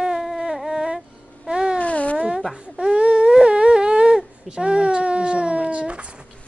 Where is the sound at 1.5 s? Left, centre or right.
Centre.